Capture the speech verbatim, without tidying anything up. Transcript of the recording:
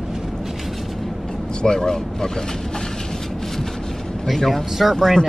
It's light round. Okay. Thank you. There you go. Start brand new.